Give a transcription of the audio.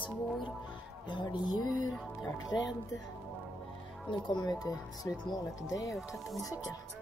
Svor, jag hörde djur, jag var rädd. Och nu kommer vi till slutmålet och det är att tvätta min cykel.